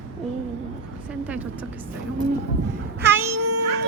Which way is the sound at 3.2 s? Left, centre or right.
Right.